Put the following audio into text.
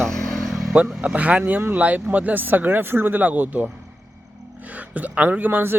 पण आता हा नियम लाईफमधल्या सगळ्या फील्डमध्ये लागू होतो. अनोळखी माणसं.